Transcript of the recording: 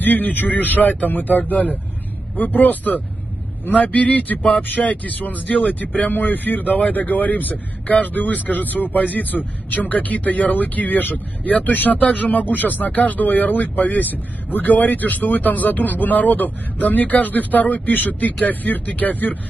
Дивничу решать там и так далее. Вы просто наберите, пообщайтесь, вон сделайте прямой эфир, давай договоримся. Каждый выскажет свою позицию, чем какие-то ярлыки вешать. Я точно так же могу сейчас на каждого ярлык повесить. Вы говорите, что вы там за дружбу народов. Да мне каждый второй пишет, ты кяфир, ты кяфир.